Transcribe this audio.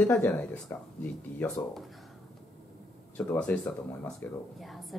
たじゃないですか、GT 予想。ちょっと忘れてたと思いますけど。いや、そ